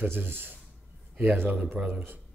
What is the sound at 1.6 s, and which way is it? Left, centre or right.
Speech, right.